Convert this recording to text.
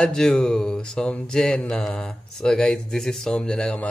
Raju, Somjena. So guys, this is Somjena.